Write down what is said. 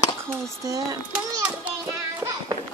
Closed it. Can we have a go now?